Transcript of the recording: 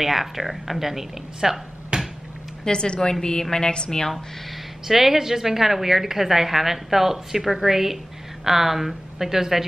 After I'm done eating. So this is going to be my next meal. Today has just been kind of weird because I haven't felt super great. Like those veggie